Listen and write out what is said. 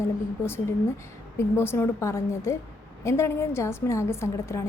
Big ബോസിലിരുന്ന് big ബോസിനോട് പറഞ്ഞത്. എന്താണെങ്കിലും Jasmine ആകെ സങ്കടത്തിലാണ്.